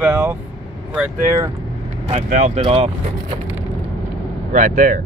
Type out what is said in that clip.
Valve right there. I valved it off right there.